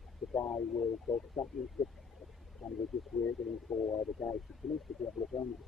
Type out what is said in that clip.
Dubai World Golf Championship, and we're just waiting for the guys to finish. If you have a look around, you can